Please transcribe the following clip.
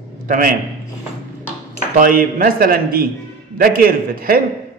تمام. طيب مثلا ده curved، حلو.